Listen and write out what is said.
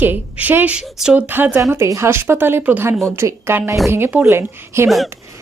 শেষ শ্রদ্ধা জানাতে হাসপাতালে প্রধানমন্ত্রী, কান্নায় ভেঙে পড়লেন হেমন্ত।